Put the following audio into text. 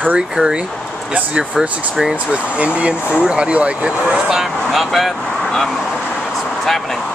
Kurry Kurry. This is your first experience with Indian food. How do you like it? First time, not bad. It's happening.